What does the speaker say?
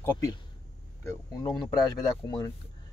Copil. Că un om nu prea aș vedea cum mănâncă.